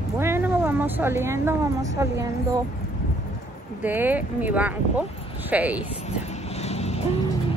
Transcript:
Bueno, vamos saliendo de mi banco, Chase.